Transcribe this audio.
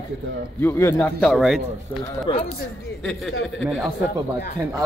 You're knocked out, right? I was just getting stuff. Man, I slept for about 10 hours.